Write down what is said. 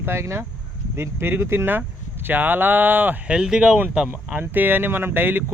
తాగినా దీని పెరుగు తిన్నా చాలా హెల్తీగా ఉంటాం. అంతే అని మనం డైలీ.